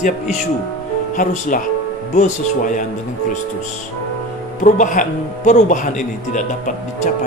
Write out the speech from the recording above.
Setiap isu haruslah bersesuaian dengan Kristus. Perubahan ini tidak dapat dicapai.